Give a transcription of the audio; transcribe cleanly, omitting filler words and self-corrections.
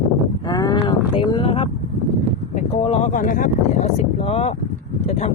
อ้าวเต็มแล้วครับ แมคโครรอก่อนนะครับ เดี๋ยว10 ล้อจะทำ